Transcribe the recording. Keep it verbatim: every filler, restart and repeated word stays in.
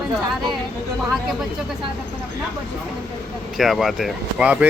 जा रहे हैं, वहाँ के बच्चों के साथ अपन अपना बर्थडे सेलिब्रेट करेंगे। क्या बात है, वहाँ पे।